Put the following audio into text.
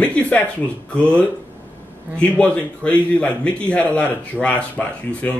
Mickey Factz was good. He wasn't crazy. Like, Mickey had a lot of dry spots, you feel